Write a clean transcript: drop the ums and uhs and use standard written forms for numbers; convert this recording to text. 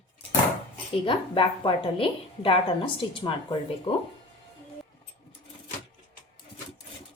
ಈಗ back ಪಾರ್ಟಲ್ಲಿ ಡಾಟನ್ನು stitch ಮಾಡ್ಕೊಳ್ಬೇಕು.